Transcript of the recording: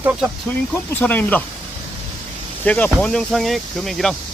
탑차 트윈컴프 차량입니다. 제가 본 영상의 금액이랑